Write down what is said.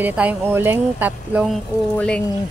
Bili tayong uling, tatlong uling.